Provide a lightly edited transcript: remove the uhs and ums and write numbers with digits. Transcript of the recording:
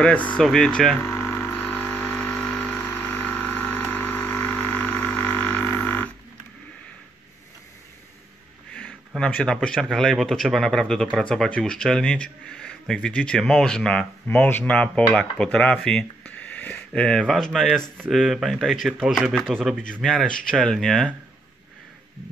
Espresso, wiecie. To nam się tam po ściankach leje, bo to trzeba naprawdę dopracować i uszczelnić. Jak widzicie, można, Polak potrafi. Ważne jest, pamiętajcie to, żeby to zrobić w miarę szczelnie.